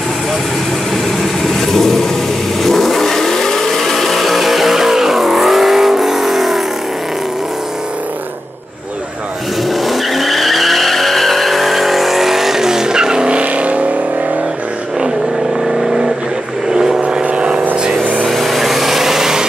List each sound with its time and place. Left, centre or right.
1.4 s vehicle: centre
9.7 s vehicle: centre
13.4 s vehicle: right
15.6 s vehicle: centre
17.0 s vehicle: right
18.2 s vehicle: centre